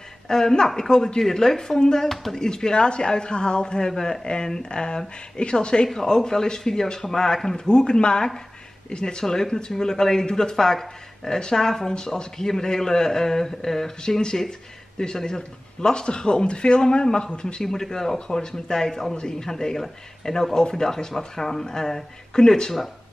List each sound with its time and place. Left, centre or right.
0.3 s a man's voice: centre; by 5.9 s left
5.9 s a man's voice: left
7.5 s a man's voice: left
10.5 s a man's voice: centre; by 17.6 s left
17.6 s a man's voice: centre